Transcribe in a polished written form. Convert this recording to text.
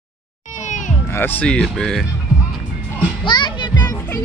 I see it, man.